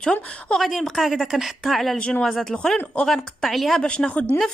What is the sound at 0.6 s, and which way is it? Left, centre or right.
A woman's voice, centre.